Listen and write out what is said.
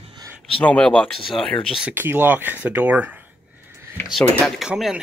There's no mailboxes out here, just the key lock, the door. So we had to come in.